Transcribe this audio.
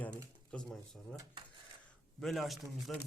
Yani kızmayın sonra. Böyle açtığımızda.